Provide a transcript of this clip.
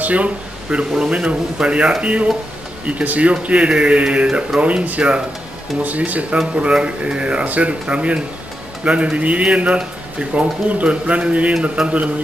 Pero por lo menos un paliativo, y que si Dios quiere la provincia, como se dice, están por hacer también planes de vivienda, el conjunto del plan de vivienda, tanto del